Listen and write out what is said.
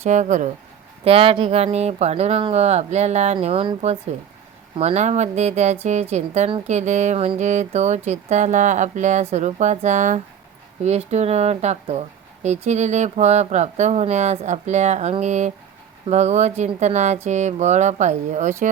करू. त्या ठिकाणी पांडुरंग आपल्याला नेऊन पोचवेल. मनामध्ये त्याचे चिंतन केले म्हणजे तो चित्ताला आपल्या स्वरूपाचा वेष्टून टाकतो. इच्छिलेले फळ प्राप्त होण्यास आपल्या अंगी भगवच्चिंतनाचे बळ पाहिजे. असे.